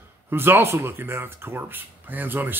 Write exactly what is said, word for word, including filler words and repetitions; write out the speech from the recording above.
who's also looking down at the corpse, hands on his